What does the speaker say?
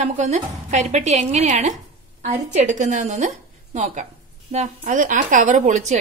നമുക്കൊന്ന് കരിപ്പെട്ടി എങ്ങനെയാണ് അരിച്ചെടുക്കുന്നതെന്നൊന്ന് നോക്കാം. അത് ആ കവറ് പൊളിച്ചു.